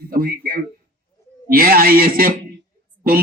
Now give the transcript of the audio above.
సమైక్య AISF.